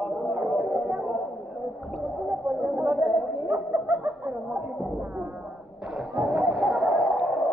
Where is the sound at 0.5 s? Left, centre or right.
Right.